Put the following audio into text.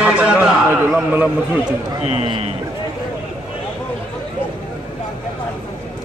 Lamba lamba खेळतो.